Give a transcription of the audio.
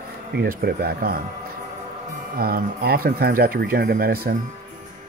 You can just put it back on. Oftentimes after regenerative medicine,